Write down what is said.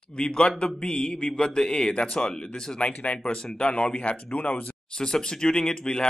We've got the B, we've got the A, that's all. This is 99% done. All we have to do now is, so substituting it, we'll